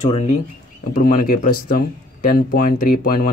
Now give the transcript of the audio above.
చూడండి, ఇప్పుడు మనకి ప్రస్తుతం 10.3.1.